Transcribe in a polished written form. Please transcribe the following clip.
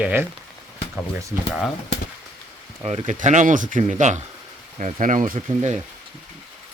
가보겠습니다. 이렇게 대나무 숲입니다. 예, 대나무 숲인데.